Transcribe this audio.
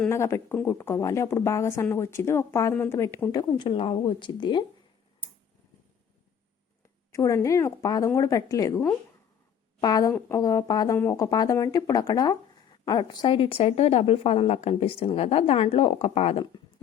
సన్నగా పెట్టుకుని కుట్టుకోవాలి. అప్పుడు బాగా సన్నగా వచ్చింది. ఒక పాదం అంతా పెట్టుకుంటే కొంచెం లావుగా వచ్చింది. చూడండి, నేను ఒక పాదం కూడా పెట్టలేదు. ఒక పాదం అంటే ఇప్పుడు అక్కడ అటు సైడ్ ఇటు సైడ్ డబుల్ పాదం లాగా కనిపిస్తుంది కదా, దాంట్లో ఒక పాదం.